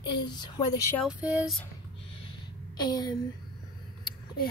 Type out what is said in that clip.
Is where the shelf is, and it